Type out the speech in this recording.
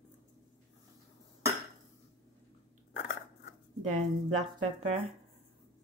Then black pepper.